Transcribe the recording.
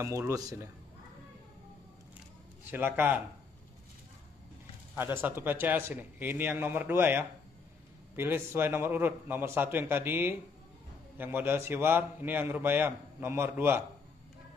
Mulus ini. Silakan. Ada satu PCS ini. Ini yang nomor 2 ya. Pilih sesuai nomor urut. Nomor 1 yang tadi, yang model siwar, ini yang rubayam nomor 2.